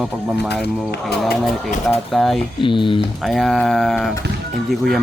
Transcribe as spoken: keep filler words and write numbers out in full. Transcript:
Pagmamahal mo kay nanay, kay tatay. Mm. Kaya hindi ko yan.